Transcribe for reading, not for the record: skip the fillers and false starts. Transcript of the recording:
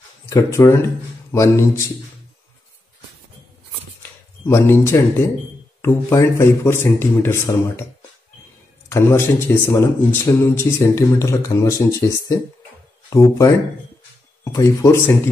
ఇక్కడ చూడండి, 1 inch, 1 inch అంటే 2.54 సెంటీమీటర్స్ అనమాట. కన్వర్షన్ చేసి మనం ఇంచుల నుంచి సెంటీమీటర్ల కన్వర్షన్ చేస్తే 2.54 సెంటీమీటర్స్.